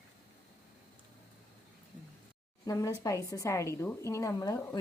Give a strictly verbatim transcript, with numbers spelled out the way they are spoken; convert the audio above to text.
നമ്മൾ spices add ചെയ്തു. ഇനി നമ്മൾ.